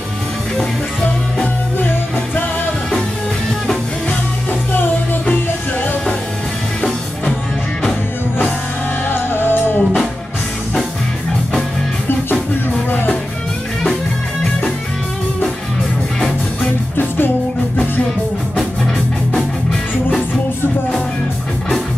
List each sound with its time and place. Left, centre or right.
4.5 s music: left
9.1 s music: left
16.9 s music: left
19.3 s music: centre